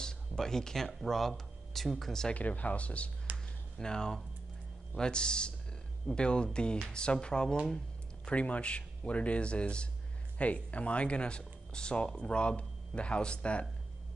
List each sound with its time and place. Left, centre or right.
0.0 s speech: centre
2.3 s speech: left
3.3 s a sound: right
3.7 s speech: centre